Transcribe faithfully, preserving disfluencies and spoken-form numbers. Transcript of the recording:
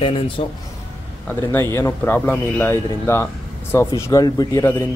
Maintenance, ಅದರಿಂದ ಏನೂ problem ಇಲ್ಲ ಇದರಿಂದ. ಸೊ ಫಿಶ್ಗಳು ಬಿಟ್ಟಿರೋದ್ರಿಂದ.